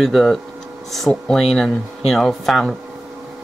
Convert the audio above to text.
The lane and, you know, found.